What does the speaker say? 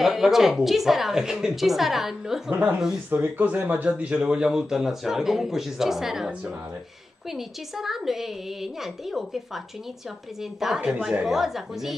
La cosa Cioè, ci buffa è che saranno, ci saranno. Non hanno visto che cos'è, ma già dice le vogliamo tutte al nazionale. Comunque ci saranno al nazionale. Quindi ci saranno e niente, io che faccio? Inizio a presentare qualcosa così.